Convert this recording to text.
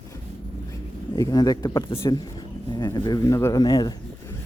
এখানে দেখতে পারতেছেন বিভিন্ন ধরনের।